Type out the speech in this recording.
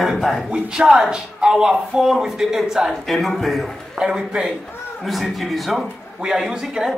Airtime. We charge our phone with the airtime Et nous payons. And we pay. Nous utilisons. We are using, can I